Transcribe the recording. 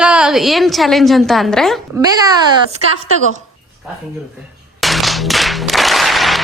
ಏನ್ ಚಾಲೆಂಜ್ ಅಂತ ಅಂದ್ರೆ, ಬೇಗ ಸ್ಕಾರ್ಫ್ ತಗೋ. ಹೆಂಗಿರುತ್ತೆ?